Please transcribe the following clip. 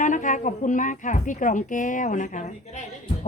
นะคะ ขอบคุณมากค่ะ พี่กรองแก้วนะคะ